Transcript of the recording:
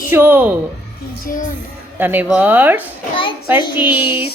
ચો. અને વર્ષ 25.